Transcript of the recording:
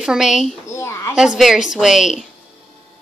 For me? Yeah. That's very sweet.